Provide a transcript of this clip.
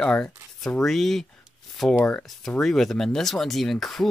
Are 3 for 3 with them, and this one's even cooler.